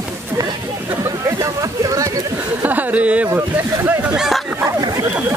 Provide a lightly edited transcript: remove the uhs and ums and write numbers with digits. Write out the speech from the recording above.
अरे।